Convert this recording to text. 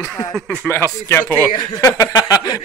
Här. Med aska på.